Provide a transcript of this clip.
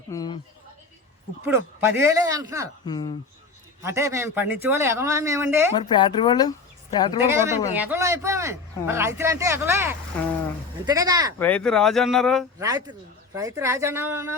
ఇప్పుడు 10,000 అంటున్నారు. అంటే మేము పండించే వాళ్ళు ఎదవా మేమండి? మరి ఫ్యాక్టరీ వాళ్ళు అంతే కదా, మేము ఎదవలు అయిపోయాము. మరి రైతులు అంటే ఎదలే అంతే కదా. రైతు రాజు అన్నారు. రైతు రాజు అన్న.